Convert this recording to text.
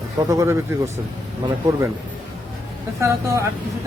কত করে বিক্রি করছেন, মানে করবেন? এছাড়া তো 800।